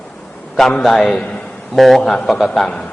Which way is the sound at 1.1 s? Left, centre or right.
Centre.